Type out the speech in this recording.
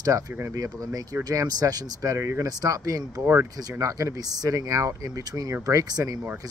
Stuff. You're going to be able to make your jam sessions better. You're going to stop being bored because you're not going to be sitting out in between your breaks anymore because